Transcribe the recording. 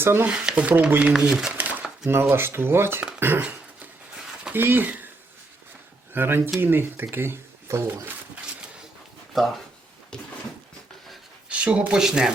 Попробуємо її налаштувати. І гарантійний такий талон. Так. З чого почнемо?